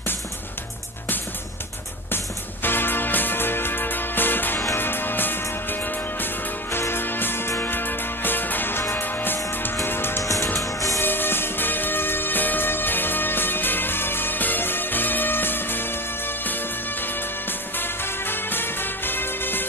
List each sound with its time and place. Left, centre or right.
2.6 s music: left
10.6 s music: left
11.0 s music: left
17.0 s music: left